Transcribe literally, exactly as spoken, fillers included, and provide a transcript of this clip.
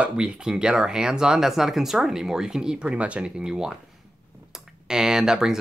We can get our hands on, that's not a concern anymore. You can eat pretty much anything you want. And that brings us